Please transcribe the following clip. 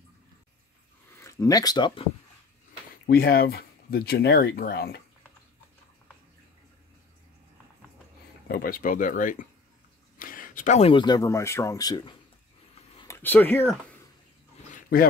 Next up, we have the generic ground. I hope I spelled that right. Spelling was never my strong suit. So here we have